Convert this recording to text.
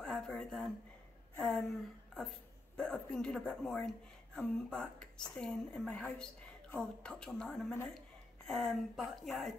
Whatever, then I've been doing a bit more and I'm back staying in my house. I'll touch on that in a minute. But yeah, I